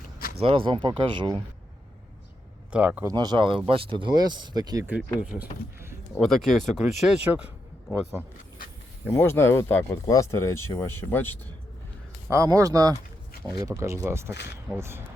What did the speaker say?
Зараз вам покажу. Так, от нажали, от бачите, глес, отакий ось крючечок. От он. І можна отак от класти речі ваші, бачите? А можна. О, я покажу зараз так. От.